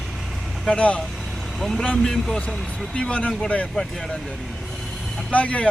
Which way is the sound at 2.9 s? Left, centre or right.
Left.